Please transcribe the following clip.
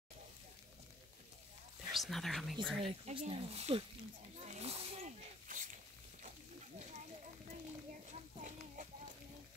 There's another hummingbird. He's really close now. Look.